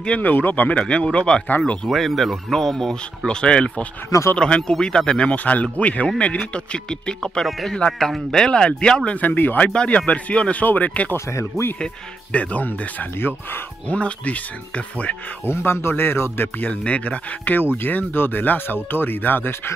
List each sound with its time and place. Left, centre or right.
0.2 s speech: left
0.7 s speech: left
1.9 s speech: centre
3.3 s speech: centre
5.3 s speech: left
9.1 s speech: left
11.1 s speech: left
11.8 s speech: left
13.8 s speech: left
15.4 s speech: left
16.5 s speech: left
17.8 s speech: left